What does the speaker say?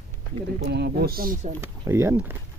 Ito po mga boss. Ayan.